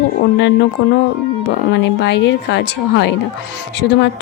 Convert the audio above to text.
অন্যান্য কোনো মানে বাইরের কাজ হয় না, শুধুমাত্র।